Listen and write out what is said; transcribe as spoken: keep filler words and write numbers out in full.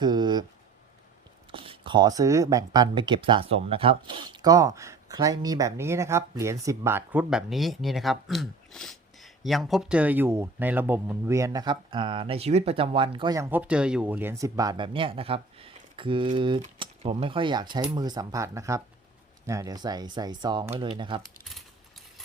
คือ ขอซื้อแบ่งปันไปเก็บสะสมนะครับ ก็ใครมีแบบนี้นะครับ เหรียญสิบ บาทครุฑแบบนี้นี่นะครับ ยังพบเจออยู่ในระบบหมุนเวียนนะครับในชีวิตประจำวันก็ยังพบเจออยู่เหรียญสิบ บาทแบบเนี้ยนะครับ คือผมไม่ค่อยอยากใช้มือสัมผัสนะครับ นะเดี๋ยวใส่ใส่ซองไว้เลยนะครับ